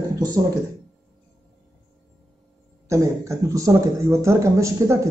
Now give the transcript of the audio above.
متوصله كده، تمام، كانت متوصله كده، يبقى التيار كان ماشي كده كده.